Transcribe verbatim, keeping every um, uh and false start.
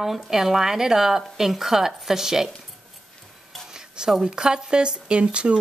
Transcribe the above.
And line it up and cut the shape. So we cut this into